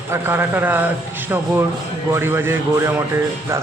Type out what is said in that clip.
আর কারা কারা কৃষ্ণনগর গোয়ারিবাজার গৌড়ীয় মঠে দাদা।